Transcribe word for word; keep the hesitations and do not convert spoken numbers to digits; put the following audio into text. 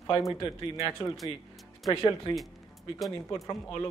Five meter tree, natural tree, special tree, we can import from all over.